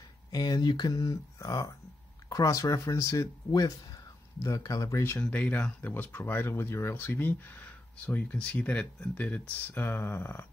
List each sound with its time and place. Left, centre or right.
0.3 s speech: left
5.2 s speech: left